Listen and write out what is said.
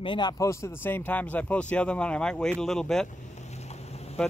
May not post at the same time as I post the other one. I might wait a little bit. But